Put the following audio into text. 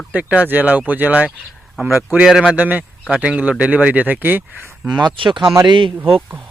প্রত্যেকটা জেলা উপজেলায় আমরা কুরিয়ারের মাধ্যমে কাটিংগুলো ডেলিভারি দিয়ে থাকি। মৎস্য খামারি হোক।